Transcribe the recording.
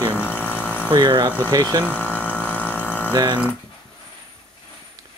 For your application, then.